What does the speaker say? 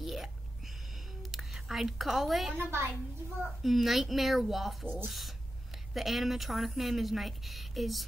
Yeah. I'd call it Nightmare Waffles. The animatronic name is